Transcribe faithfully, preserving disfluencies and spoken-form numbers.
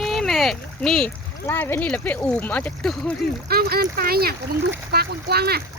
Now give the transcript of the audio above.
แม่นี่ไล่ไปนี่แล้วไปอูมเอาจากตัวนี่ อ้าวอันนั้นปลาอย่างของมึงดูปลากว้างๆน่ะ